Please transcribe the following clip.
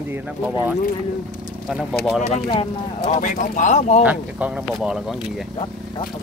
Gì nó bò bò? Con nó bò bò là con gì? Con mở không? Hả? Cái con nó bò bò là con gì vậy?